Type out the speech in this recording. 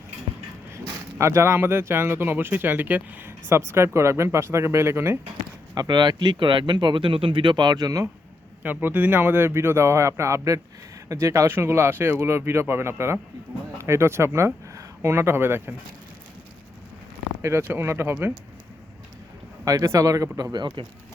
আর যারা আমাদের চ্যানেল নতুন, অবশ্যই চ্যানেলটিকে সাবস্ক্রাইব করে রাখবেন, পাশে থাকা বেল আইকনে আপনারা ক্লিক করে রাখবেন পরবর্তী নতুন ভিডিও পাওয়ার জন্য। কারণ প্রতিদিনই আমাদের ভিডিও দেওয়া হয়, আপনার আপডেট যে কালেকশনগুলো আসে ওগুলোর ভিডিও পাবেন আপনারা। এটা হচ্ছে আপনার ওনাটা হবে, দেখেন এটা হচ্ছে ওনাটা হবে, আর এটা সালোয়ারের কাপড়টা হবে। ওকে।